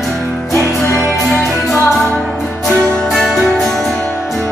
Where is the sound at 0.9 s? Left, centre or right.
Left.